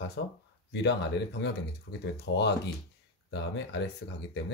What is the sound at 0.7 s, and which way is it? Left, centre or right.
Speech, left.